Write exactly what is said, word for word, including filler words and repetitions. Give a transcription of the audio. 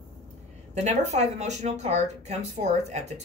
The number five emotional card comes forth at the